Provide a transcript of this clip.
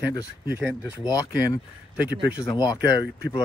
You can't just walk in, take your pictures and walk out. People